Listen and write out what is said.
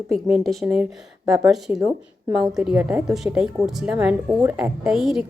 পিগমেন্টেশনের ব্যাপার ছিল মাউথ এরিয়াটায়, তো সেটাই করছিলাম। অ্যান্ড ওর একটাই।